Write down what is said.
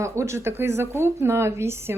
Отже, такий закуп на 8.